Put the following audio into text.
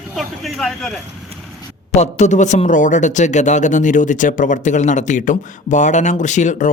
തൊട്ടിട്ട് ഈ സാധനം വരെ. 10 ദിവസം റോഡടച്ച് ഗതാഗതം നിരോധിച്ച് പ്രവർത്തികൾ നടത്തിയിട്ടും വാടാനാംകുറിശ്ശിയിൽ.